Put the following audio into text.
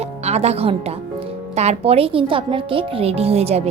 আধা ঘন্টা, তারপরেই কিন্তু আপনার কেক রেডি হয়ে যাবে।